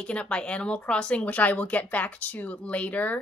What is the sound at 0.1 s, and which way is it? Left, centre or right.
Speech, left.